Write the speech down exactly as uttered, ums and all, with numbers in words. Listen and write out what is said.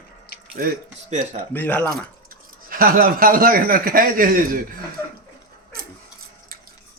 এই স্পেশাল। বেশি ভালো না। শালা ভাল লাগে না, খাই যেছে।